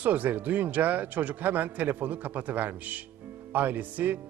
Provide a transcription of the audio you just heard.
Sözleri duyunca çocuk hemen telefonu kapatıvermiş. Ailesi